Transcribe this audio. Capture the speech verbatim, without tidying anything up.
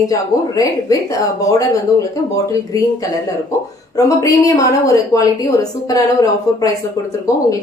ஆகும். Red with border வந்து உங்களுக்கு பாட்டில் கிரீன் கலர்ல இருக்கும். ரொம்ப பிரீமியமான ஒரு குவாலிட்டி, ஒரு சூப்பரான ஒரு ஆஃபர் பிரைஸ்ல கொடுத்திருக்கோம். உங்களுக்கு.